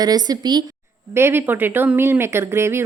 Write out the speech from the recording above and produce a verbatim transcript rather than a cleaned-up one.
Recipe baby potato meal maker gravy.